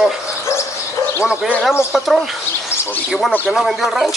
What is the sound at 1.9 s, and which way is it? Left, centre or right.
Speech, centre.